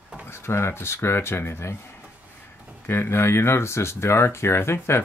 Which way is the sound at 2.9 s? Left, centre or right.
Left.